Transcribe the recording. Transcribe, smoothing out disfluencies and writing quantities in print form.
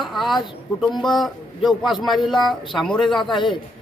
आज कुटुंब जे उपासमारीला सामोरे जात आहे.